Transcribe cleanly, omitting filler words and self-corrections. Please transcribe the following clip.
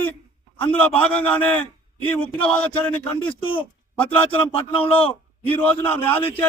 అందులో భాగంగానే ఈ ఉగ్రవాద చర్యని ఖండిస్తూ భద్రాచలం పట్టణంలో ఈ రోజున ర్యాలీ.